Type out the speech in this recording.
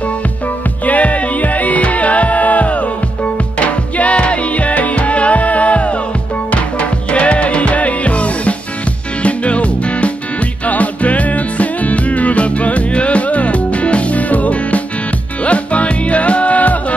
Yeah, yeah, yeah. Yeah, yeah, yeah. Yeah, yeah, yeah. You know we are dancing through the fire. Oh, the fire.